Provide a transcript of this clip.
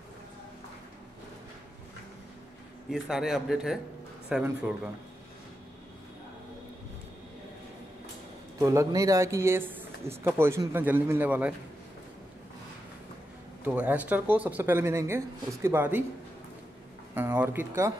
ये सारे अपडेट है 7 फ्लोर का। तो लग नहीं रहा है कि ये इसका पोजीशन इतना जल्दी मिलने वाला है। तो एस्टर को सबसे पहले मिलेंगे, उसके बाद ही ऑर्किड का।